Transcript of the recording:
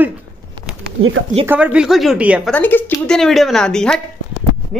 ये खबर बिल्कुल झूठी है, पता नहीं किस चूते ने वीडियो बना दी। हट।